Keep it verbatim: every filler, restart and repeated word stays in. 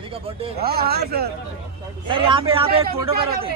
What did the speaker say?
हाँ हाँ sir. Sir यहाँ पे यहाँ पे एक फोटो कराते हैं।